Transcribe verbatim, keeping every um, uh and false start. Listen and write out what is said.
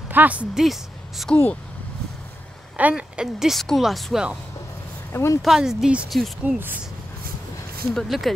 Past this school and this school as well. I went past these two schools. But look at